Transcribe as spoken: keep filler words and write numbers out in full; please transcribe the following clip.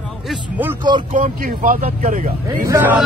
इस मुल्क और कौम की हिफाजत करेगा।